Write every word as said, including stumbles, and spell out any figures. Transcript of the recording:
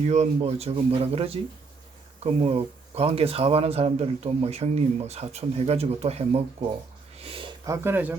뭐 저거 뭐라 그러지? 그 뭐 관계 사업하는 사람들을 또 뭐 형님 뭐 사촌 해가지고 또 해먹고, 박근혜 정.